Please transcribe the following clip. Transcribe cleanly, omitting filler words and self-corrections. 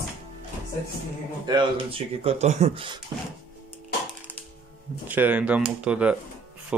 Sad ti snimimo. Evo, znači, kako to. Čekaj da mogu to da.